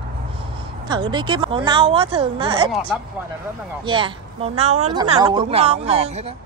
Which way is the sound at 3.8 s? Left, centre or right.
Centre.